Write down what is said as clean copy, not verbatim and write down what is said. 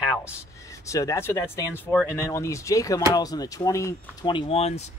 House. So that's what that stands for. And then on these Jayco models in the 2021s,